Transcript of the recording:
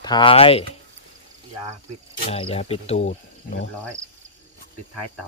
ท้าย ยาปิด ยาปิดตูด เนาะ เรียบร้อย ปิดท้ายเตา